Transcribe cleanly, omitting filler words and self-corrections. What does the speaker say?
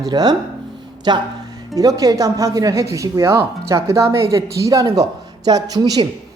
반지름. 자, 이렇게 일단 확인을 해 주시고요. 자, 그 다음에 이제 D라는 거. 자, 중심.